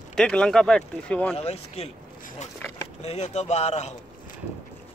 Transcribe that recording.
Take Lanka bat if you want. Skill नहीं है तो बाहर आओ।